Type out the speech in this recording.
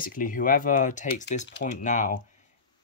Basically, whoever takes this point now